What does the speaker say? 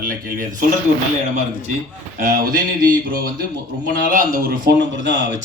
நல்ல கேள்வி. அது சொல்றதுக்கு ஒரு நல்ல இடமா இருந்துச்சு. உதயநிதி ப்ரோ வந்து ரொம்ப நாளாக அந்த ஒரு ஃபோன் நம்பர் தான்.